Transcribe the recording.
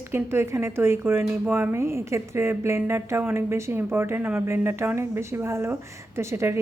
কিন্তু এখানে তৈরি করে নিব আমি। এক্ষেত্রে ব্লেন্ডারটাও অনেক বেশি ইম্পর্টেন্ট, আমার ব্লেন্ডারটা অনেক বেশি ভালো, তো সেটা।